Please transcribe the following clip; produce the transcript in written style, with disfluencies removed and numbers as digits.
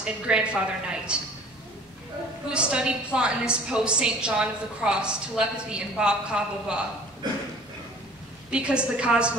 And Grandfather Night, who studied Plotinus, Poe, St. John of the Cross, telepathy, and Bob Kababa. Because the cosmos.